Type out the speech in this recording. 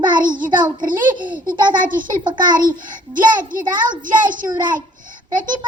भारी जिजाऊ ठरली इतिहासाची शिल्पकारी. जय जिजाऊ, जय शिवराय.